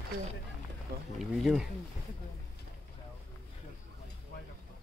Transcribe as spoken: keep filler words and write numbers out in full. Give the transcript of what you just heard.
Here we go.